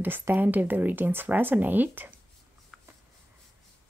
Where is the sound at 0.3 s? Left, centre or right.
Right.